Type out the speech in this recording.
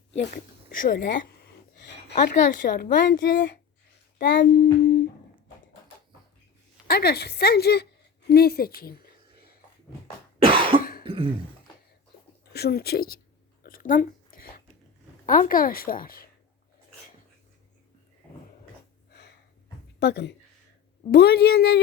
Şöyle. Arkadaşlar bence ben... Arkadaşlar sence ne seçeyim? Şunu çek. Şuradan. Arkadaşlar. Bakın. Bu.